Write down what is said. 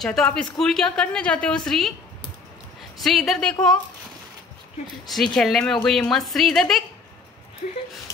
अच्छा, तो आप स्कूल क्या करने जाते हो श्री? श्री इधर देखो, श्री खेलने में हो गई है मस्त। श्री इधर देख।